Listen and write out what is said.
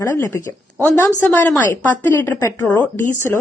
ലഭിക്കും. ഒന്നാം സമ്മാനമായി 10 ലിറ്റർ പെട്രോളോ ഡീസലോ.